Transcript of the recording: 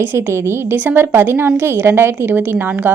கடைசி தேதி டிசம்பர் 14, 2024.